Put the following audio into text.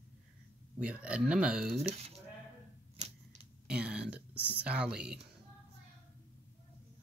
We have Edna Mode and Sally.